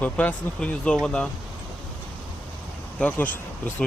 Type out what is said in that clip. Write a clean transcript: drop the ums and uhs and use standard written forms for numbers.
ПП синхронізована. Також присутня.